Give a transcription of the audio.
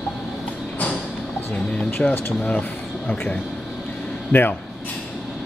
Zoom in just enough. Okay. Now,